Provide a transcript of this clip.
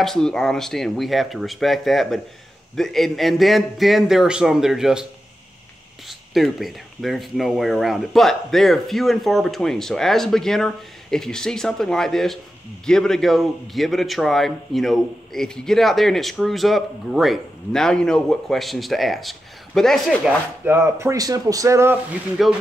Absolute honesty, and we have to respect that. But and then there are some that are just stupid. There's no way around it. But they're few and far between. So as a beginner, if you see something like this, give it a go, give it a try. You know, if you get out there and it screws up, great. Now you know what questions to ask. But that's it, guys. Pretty simple setup. You can go to